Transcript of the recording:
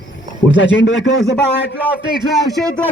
पुढचा चेंडू across the bat, lofty drive, क्षेत्र.